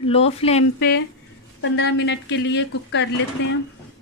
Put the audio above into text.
Low flame पे 15 minute के लिए कुक कर लेते हैं।